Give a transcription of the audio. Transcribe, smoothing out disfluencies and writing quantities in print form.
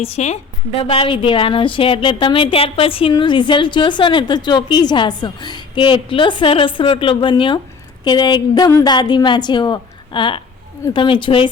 છે, દબાવી દેવાનો છે. એટલે તમે ત્યાર પછીનું રિઝલ્ટ જોશો ને તો ચોંકી જાશો કે એટલો સરસ રોટલો બન્યો કે એકદમ દાદીમાં જેવો. તમે જોઈ.